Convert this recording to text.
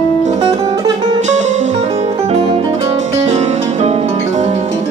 (no speech)